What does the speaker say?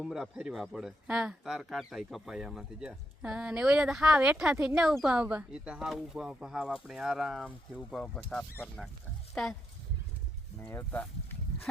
ઉમરા ફેરવા પડે. તાર કાંટાય કપાય આમાંથી જા. હા, અને ઓલા તો હાવ હેઠાથી જ ને ઊભા ઊભા. એ તો હાવ ઊભા ઊભા, હાવ આપણે આરામથી ઊભા ઊભા સાફ કરી નાખતા. તાર. ને હતા.